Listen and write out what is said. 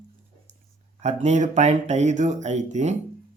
15.5 ಐತಿ.